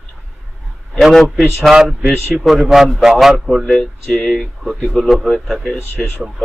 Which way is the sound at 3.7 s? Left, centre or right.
Centre.